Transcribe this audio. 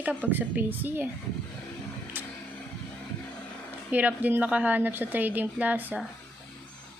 Kapag sa PC eh. Hirap din makahanap sa trading plaza.